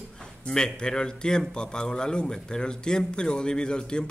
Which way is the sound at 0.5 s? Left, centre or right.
Centre.